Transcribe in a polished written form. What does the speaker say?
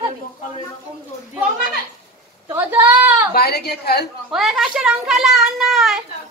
বাইরে গিয়ে খেল। হয়ে গেছে রং খেলা, আর নয়।